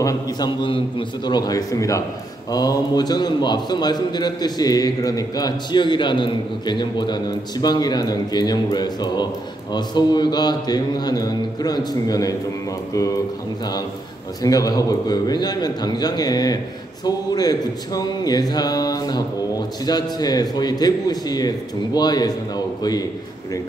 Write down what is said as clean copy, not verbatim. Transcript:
한 2, 3분 좀 쓰도록 하겠습니다. 뭐 저는 뭐 앞서 말씀드렸듯이 그러니까 지역이라는 그 개념보다는 지방이라는 개념으로 해서 서울과 대응하는 그런 측면에 좀 항상 생각을 하고 있고요. 왜냐하면 당장에 서울의 구청 예산하고 지자체 소위 대구시의 정부화 예산하고 거의 그러니까.